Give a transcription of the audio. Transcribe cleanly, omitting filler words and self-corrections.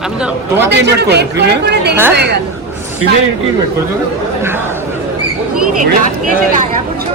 আমি তো তোমাকে ইনভাইট করেছে প্রিমিয়ার? করে দেরি হয়ে গেল। প্রিমিয়ার কি ইনভাইট করেছে? কি রে, আজকে এসে এখন।